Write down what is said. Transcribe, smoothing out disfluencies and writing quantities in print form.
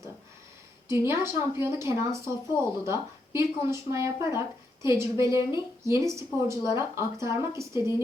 Dünya şampiyonu Kenan Sofuoğlu da bir konuşma yaparak tecrübelerini yeni sporculara aktarmak istediğini.